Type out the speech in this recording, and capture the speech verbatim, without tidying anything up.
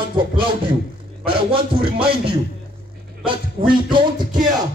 To applaud you, but I want to remind you that we don't care.